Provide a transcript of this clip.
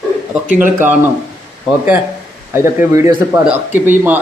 അതൊക്കെ നിങ്ങൾ കാണണം. ഓക്കെ, അതിലൊക്കെ വീഡിയോസ് ഇപ്പോൾ അതൊക്കെ ഇപ്പോൾ ഈ